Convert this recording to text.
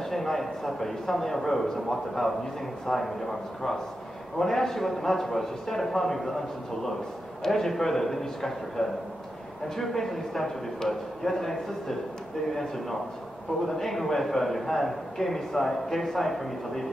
Yesterday night at supper, you suddenly arose and walked about, musing and sighing with your arms crossed. And when I asked you what the matter was, you stared upon me with ungentle looks. I urged you further, then you scratched your head, and too faintly stamped with your foot. Yet I insisted that you answered not. But with an angry wave of your hand, gave sign for me to leave you.